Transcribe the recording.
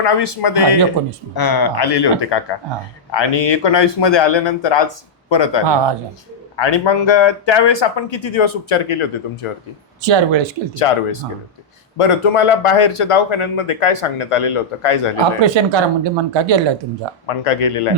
19 मध्ये 19. आलेले होते काका. आणि 19 मध्ये आल्यानंतर आज परत आले. हा, आज. आणि मग त्यावेळेस आपण किती दिवस उपचार केले होते तुमच्यावरती? चार वेळेस केले. चार वेळेस केले होते. बरं, तुम्हाला बाहेरच्या दवाखान्यांमध्ये काय सांगण्यात आलेलं होतं, काय झालेलं आहे? ऑपरेशन करा म्हणजे मणका गेलाय तुमचा. मणका गेलेला आहे.